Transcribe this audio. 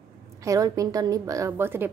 Harold પિન્ટરની birthday.